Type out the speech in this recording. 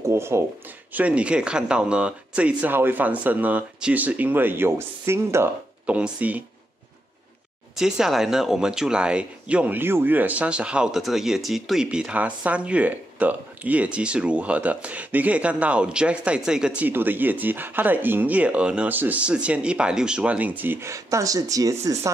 过后，所以你可以看到呢，这一次它会翻身呢，其实是因为有新的东西。接下来呢，我们就来用6月30号的这个业绩对比它3月的业绩是如何的。你可以看到 Jack 在这个季度的业绩，它的营业额呢是4160万令吉，但是截至3。